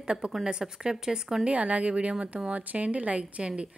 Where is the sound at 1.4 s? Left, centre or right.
Right.